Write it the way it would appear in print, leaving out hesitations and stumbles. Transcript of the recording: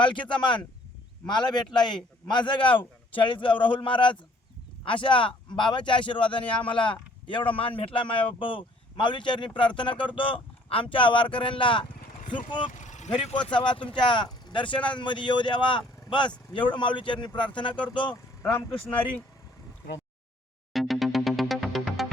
पालखीचा मान मला भेटला आहे. माझं गाव चाळीसगाव राहुल महाराज. अशा बाबाच्या आशीर्वादाने आम्हाला एवढा मान भेटला. माझ्या भाऊ माऊलीचरणी प्रार्थना करतो, आमच्या वारकऱ्यांना सुखरूप घरी पोचावा, तुमच्या दर्शनामध्ये येऊ द्यावा. बस एवढं माऊलीचरणी प्रार्थना करतो. रामकृष्ण हरी.